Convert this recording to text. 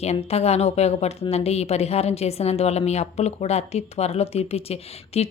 ఎంతగానో ఉపయోగపడుతుందండి. ఈ పరిహారం చేసినందువల్ల మీ అప్పులు కూడా అతి త్వరలో.